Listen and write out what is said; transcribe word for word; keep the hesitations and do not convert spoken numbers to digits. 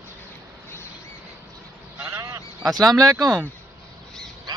अस्सलाम वालेकुम।